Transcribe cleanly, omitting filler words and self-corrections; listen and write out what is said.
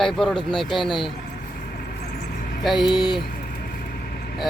काही परवडत नाही, काही नाही काही.